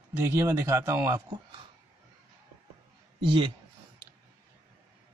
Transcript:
देखिए मैं दिखाता हूँ आपको। ये।